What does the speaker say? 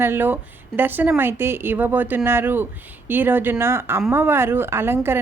దర్శనమైతే ఇవ్వబోతున్నారు. ఈ రోజున అమ్మవారు అలంకరణ.